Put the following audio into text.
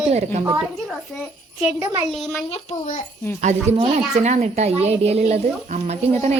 വരക്കാൻ പറ്റും. Orange rose, ചെണ്ടുമല്ലി, മഞ്ഞപ്പൂവ്. അതിഥി മോൾ അച്ഛനാണ് കേട്ടോ ഈ ഐഡിയയിലുള്ളത്. അമ്മക്ക് ഇങ്ങനത്തെ.